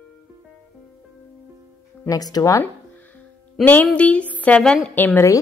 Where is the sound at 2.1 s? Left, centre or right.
Left.